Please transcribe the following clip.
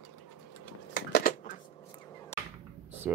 So.